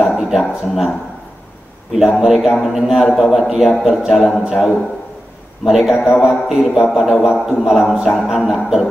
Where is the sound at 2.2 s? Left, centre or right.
Centre.